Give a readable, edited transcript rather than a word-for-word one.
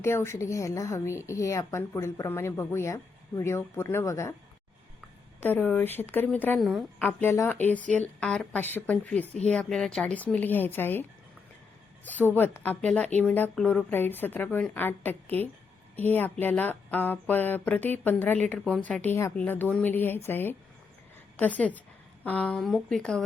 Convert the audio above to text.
ते औषध घ्यायला हवी हे आपण पुढीलप्रमाणे बघूया. व्हिडिओ पूर्ण बघा. तर शेतकरी मित्रांनो, आपल्याला SLR 525 हे आपल्याला 40 मिली घ्यायचं आहे. सोबत आपल्याला इमिडाक्लोप्रिड 17.8% हे आपल्याला प्रति 15 लिटर पंपसाठी हे आपल्याला 2 मिली घ्यायचं आहे. तसेच मूग पिकावर.